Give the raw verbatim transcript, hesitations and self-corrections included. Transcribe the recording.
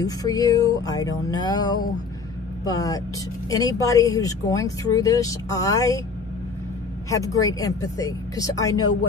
For you, I don't know. But anybody who's going through this, I have great empathy because I know what